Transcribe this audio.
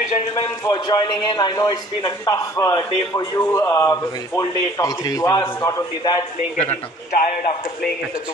Gentlemen, for joining in. I know it's been a tough day for you, whole day talking to us. Not only that, playing, getting tired after playing in the